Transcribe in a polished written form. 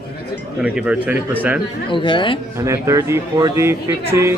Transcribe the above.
I'm gonna give her 20%. Okay. And then 30, 40, 50.